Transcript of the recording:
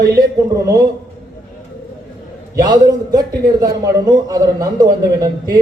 ಇಲ್ಲೇ ಕುಂಡ್ರುನು, ಯಾವ್ದಾರ ಒಂದು ಗಟ್ಟಿ ನಿರ್ಧಾರ ಮಾಡೋನು. ಅದರ ನಂದು ಒಂದು ವಿನಂತಿ.